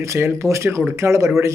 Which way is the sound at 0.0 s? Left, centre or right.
Right.